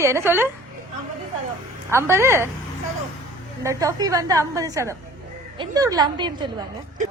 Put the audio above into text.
என்ன சொல்லு? 50. இந்த டொஃபி வந்து 50 சதம். எந்த ஊர்ல அம்பையும் சொல்லுவாங்க?